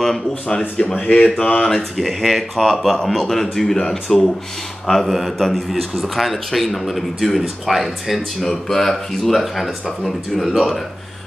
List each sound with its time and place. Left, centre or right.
0.3 s speech: left
0.9 s speech: left
1.6 s a man's voice: centre
8.4 s speech: centre
9.4 s a man's voice: centre